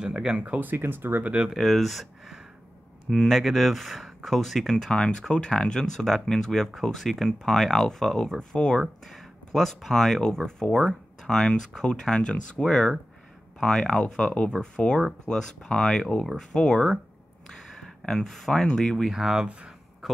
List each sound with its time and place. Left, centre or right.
0.0 s speech: centre
0.7 s speech: right
1.2 s speech: right
1.5 s speech: centre
19.0 s speech: centre